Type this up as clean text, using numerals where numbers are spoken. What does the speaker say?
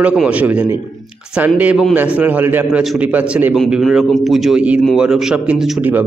রকম অসুবিধা নেই। সানডে এবং ন্যাশনাল হলিডে আপনারা ছুটি পাচ্ছেন এবং বিভিন্ন রকম পুজো, ঈদ মুবারক সব কিন্তু ছুটি পাবেন।